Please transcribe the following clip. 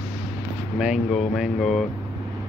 Mango, mango.